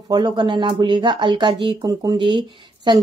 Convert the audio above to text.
Follow करना ना भूलिएगा। अलका जी, कुमकुम जी, संगीता।